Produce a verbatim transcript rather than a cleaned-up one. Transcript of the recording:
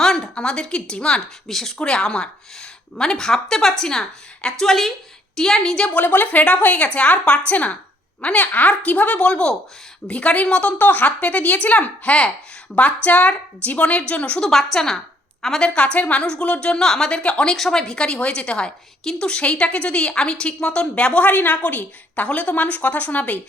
আমাদের কি ডিমান্ড, বিশেষ করে আমার, মানে ভাবতে পারছি না। অ্যাকচুয়ালি টিয়া নিজে বলে বলে ফেড আপ হয়ে গেছে, আর পারছে না। মানে আর কিভাবে বলবো, ভিখারির মতন তো হাত পেতে দিয়েছিলাম। হ্যাঁ, বাচ্চার জীবনের জন্য, শুধু বাচ্চা না, আমাদের কাছের মানুষগুলোর জন্য আমাদেরকে অনেক সময় ভিখারি হয়ে যেতে হয়। কিন্তু সেইটাকে যদি আমি ঠিক মতন ব্যবহারই না করি, তাহলে তো মানুষ কথা শোনাবেই।